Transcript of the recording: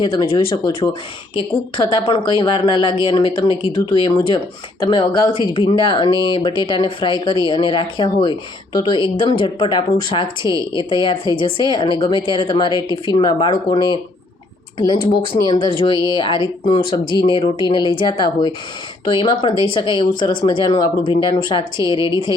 તમે જોઈ શકો છો કે કૂક થતાં પણ કંઈ વાર ના લાગે અને મેં તમને કીધું હતું એ મુજબ તમે અગાઉથી જ ભીંડા અને બટેટાને ફ્રાય કરી અને રાખ્યા હોય તો એકદમ ઝટપટ આપણું શાક છે એ તૈયાર થઈ જશે. અને ગમે ત્યારે તમારે ટિફિનમાં બાળકોને લંચ બોક્સની અંદર જો એ આ રીતનું સબ્જીને રોટીને લઈ જતા હોય તો એમાં પણ દઈ શકાય એવું સરસ મજાનું આપણું ભીંડાનું શાક છે એ રેડી થઈ.